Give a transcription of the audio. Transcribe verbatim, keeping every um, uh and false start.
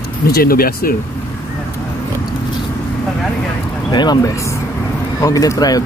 Ni cendol biasa. Memang best. Orang kena try.